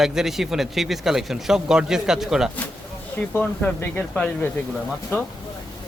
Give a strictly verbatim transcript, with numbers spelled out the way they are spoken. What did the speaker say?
Luxury শিফনের three piece collection, সব gorgeous কাজ করা শিফন ফ্যাব্রিকের পার্টি ড্রেস এগুলো মাত্র।